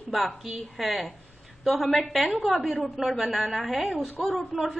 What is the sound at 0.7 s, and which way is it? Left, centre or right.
A woman's voice, centre.